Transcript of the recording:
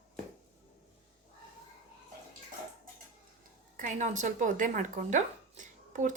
ಕೈನ ಒಂದು ಸ್ವಲ್ಪ ಒದ್ದೆ ಮಾಡಿಕೊಂಡು ಪೂರ್ತಿ.